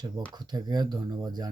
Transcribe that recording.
পক্ষ থেকে ধন্যবাদ।